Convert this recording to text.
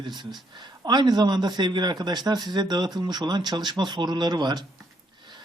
Aynı zamanda sevgili arkadaşlar, size dağıtılmış olan çalışma soruları var.